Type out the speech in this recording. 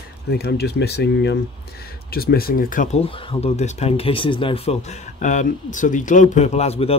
I think I'm just missing a couple, although this pen case is now full. So the Glow Purple, as with